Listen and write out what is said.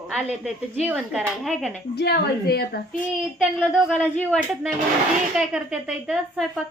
आले तर इथं जेवण करायला, हाय का नाही? जेवायचंय आता. ती त्यांना दोघाला जीव वाटत नाही म्हणून ती काय करते इथं स्वयंपाक.